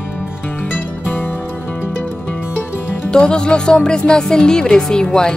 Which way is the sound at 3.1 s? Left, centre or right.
Centre.